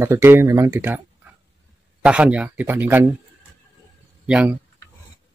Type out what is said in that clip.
D memang tidak tahan ya dibandingkan yang.